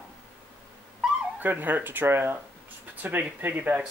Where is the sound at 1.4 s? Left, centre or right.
Right.